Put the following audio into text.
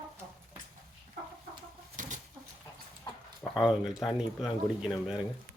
பாவங்கள் தண்ணி இப்போ தான் குடிக்கணும் பாருங்க.